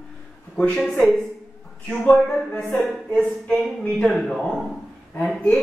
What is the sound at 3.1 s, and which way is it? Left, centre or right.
Speech, centre.